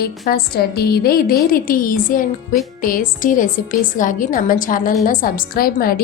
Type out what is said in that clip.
Breakfast ready ಇದೆ. ಇದೇ ರೀತಿ easy and quick tasty ರೆಸಿಪೀಸ್ಗಾಗಿ ನಮ್ಮ ಚಾನಲ್ನ ಸಬ್ಸ್ಕ್ರೈಬ್ ಮಾಡಿ.